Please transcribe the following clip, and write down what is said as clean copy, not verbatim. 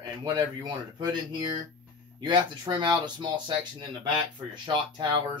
And whatever you wanted to put in here. You have to trim out a small section in the back for your shock tower.